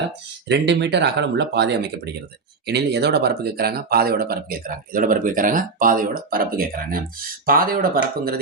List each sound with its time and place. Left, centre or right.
0.4 s speech: right